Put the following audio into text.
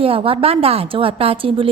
วัดบ้านด่าน จังหวัดปราจีนบุรี